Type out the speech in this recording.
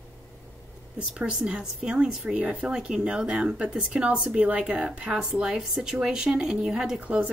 This person has feelings for you. I feel like you know them, but this can also be like a past life situation and you had to close